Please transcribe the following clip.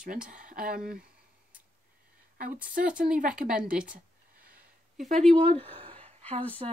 I would certainly recommend it. If anyone has